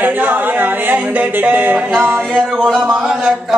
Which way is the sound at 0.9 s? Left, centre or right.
Right.